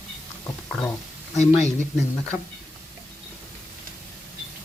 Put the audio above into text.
กรอบๆไม่ไหม้นิดนึงนะครับ